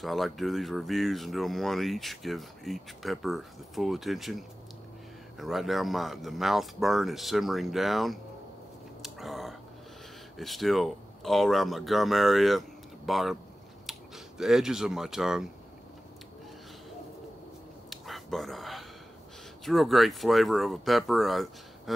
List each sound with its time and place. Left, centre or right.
0.0 s speech: centre
9.0 s a sound: centre
10.3 s speech: centre
17.8 s whispering: centre
19.6 s speech: centre